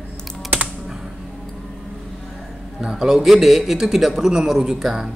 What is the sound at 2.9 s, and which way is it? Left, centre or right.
Speech, centre.